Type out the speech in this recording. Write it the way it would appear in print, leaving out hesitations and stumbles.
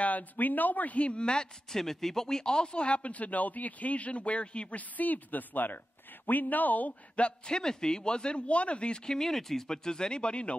And we know where he met Timothy, but we also happen to know the occasion where he received this letter. We know that Timothy was in one of these communities, but does anybody know